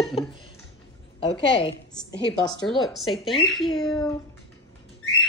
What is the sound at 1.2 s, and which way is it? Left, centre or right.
Speech, centre.